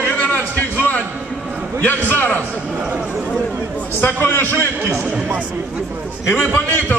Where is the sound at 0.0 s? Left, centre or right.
Left.